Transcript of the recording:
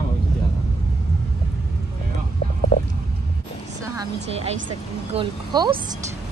सो हामी चाहिँ आइसक्यौँ gold coast.